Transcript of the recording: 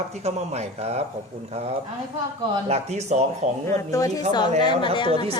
ที่เข้ามาใหม่ครับ ขอบคุณครับ เอาให้พ่อก่อน หลักที่สองของงวดนี้เข้ามาแล้วนะครับ ตัวที่